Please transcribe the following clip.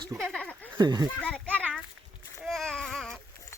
तू. करा.